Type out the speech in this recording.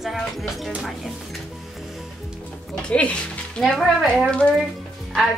I have a blister in my lip. Okay. Never have I ever I